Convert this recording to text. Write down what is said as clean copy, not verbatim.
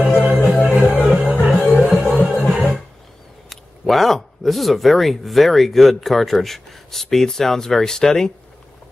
Wow, this is a very, very good cartridge. Speed sounds very steady.